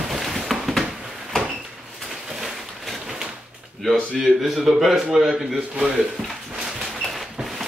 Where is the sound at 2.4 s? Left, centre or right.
Centre.